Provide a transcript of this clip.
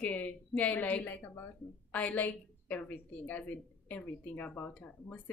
Okay, me, I like What do you like about me? I like everything, as in everything about her. Most.